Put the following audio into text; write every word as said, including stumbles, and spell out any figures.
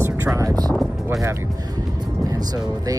Or tribes, or what have you. And so they